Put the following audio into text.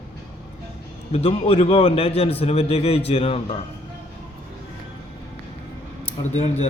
ഇതും 1 പവന്റെ ജെൻസിന് പറ്റിയ കൈച്ചെയിനാണ് കേട്ടോ. അടുത്ത് കാണിച്ചു.